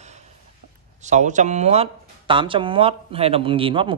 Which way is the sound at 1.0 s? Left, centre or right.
Right.